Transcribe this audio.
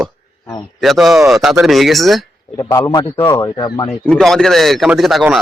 হ্যাঁ। এত তাড়াতাড়ি ভেঙে গেছে যে? এটা বালু মাটি তো, এটা মানে তুমি তো আমার দিকে, ক্যামেরার দিকে তাকাও না।